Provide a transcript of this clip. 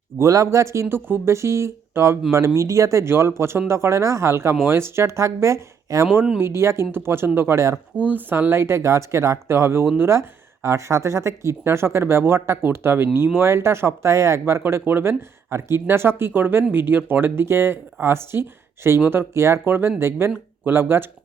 গোলাপ গাছ কিন্তু খুব বেশি টব মানে মিডিয়াতে জল পছন্দ করে না, হালকা ময়েশ্চার থাকবে এমন মিডিয়া কিন্তু পছন্দ করে। আর ফুল সানলাইটে গাছকে রাখতে হবে বন্ধুরা। আর সাথে সাথে কীটনাশকের ব্যবহারটা করতে হবে। নিম অয়েলটা সপ্তাহে একবার করে করবেন। আর কীটনাশক কী করবেন ভিডিওর পরের দিকে আসছি, সেই মতো কেয়ার করবেন, দেখবেন গোলাপ গাছ।